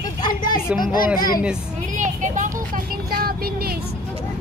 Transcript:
Isumbong na si Binis. Dili, kay bako kakinsa binis.